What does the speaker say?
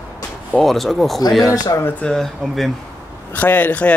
Oh, dat is ook wel een goeie. Ga je samen met oom Wim? Ga jij